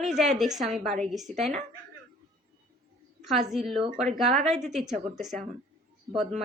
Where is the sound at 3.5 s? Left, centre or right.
Centre.